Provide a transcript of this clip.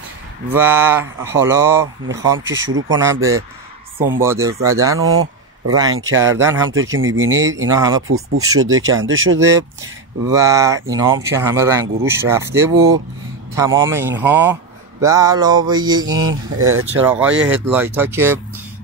و حالا می‌خوام که شروع کنم به سنباده زدن و رنگ کردن. همونطور که می‌بینید اینا همه پوست پوست شده، کنده شده و اینا هم که همه رنگ روش رفته و تمام اینها، به علاوه این چراغای headlight ها که.